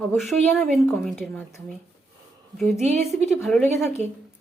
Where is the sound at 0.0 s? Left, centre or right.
Centre.